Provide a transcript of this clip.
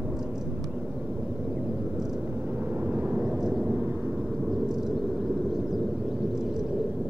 (no speech)